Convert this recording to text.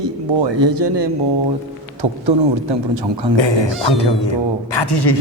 뭐 예전에 뭐 독도는 우리 땅 부른 정광태 네, 광태형님. 또 다 DJ.